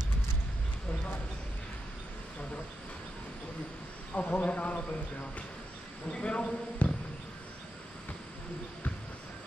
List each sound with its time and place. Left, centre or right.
4.1 s speech: left
6.1 s a man's voice: left
6.8 s insect: left